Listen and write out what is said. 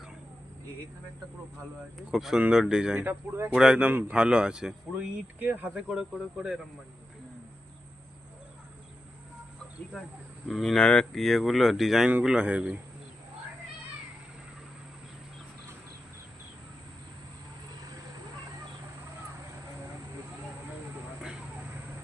এখানে একটা পুরো ভালো আছে। খুব সুন্দর ডিজাইন। এটা পুরো পুরো একদম ভালো আছে। পুরো ইটকে হাতে করে করে করে এরম বানিয়েছে। ঠিক আছে। মিনারের ইয়েগুলো, ডিজাইনগুলো হেভি।